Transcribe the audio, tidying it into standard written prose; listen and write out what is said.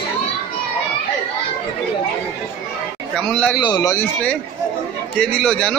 কেমন লাগলো লজেন্স পেয়ে? কে দিল জানো?